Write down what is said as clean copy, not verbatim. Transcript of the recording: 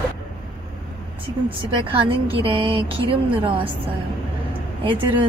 지금 집에 가는 길에 기름 넣으러 왔어요. 애들은